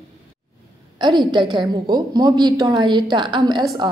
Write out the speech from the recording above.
အဲ့ဒီတိုက်ခိုက်မှုကို မွန်ပြည်တော်လှန်ရေးတပ် MSR။